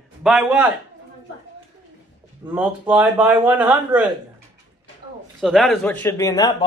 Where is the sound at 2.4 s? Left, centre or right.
Centre.